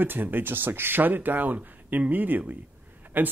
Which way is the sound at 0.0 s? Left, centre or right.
Right.